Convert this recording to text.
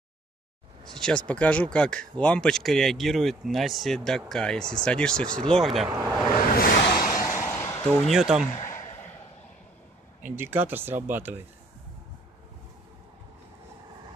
Сейчас покажу, как лампочка реагирует на седока. Если садишься в седло, когда, то у нее там индикатор срабатывает.